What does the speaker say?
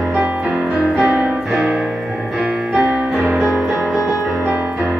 (no speech)